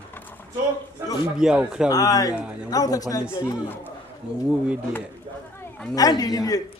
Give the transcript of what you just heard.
Obi biara a ɔkra wɔ biara, Nyankopɔn fa no nsie yie. Na owuo wei deɛ, ano yɛ ya.